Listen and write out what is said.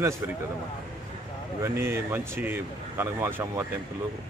Business పెరుగుతుంది అన్నమాట. ఇవన్నీ మంచి కనకమహాలక్ష్మి అమ్మవారి టెంపుల్.